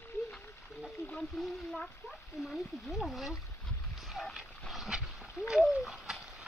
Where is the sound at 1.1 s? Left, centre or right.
Centre.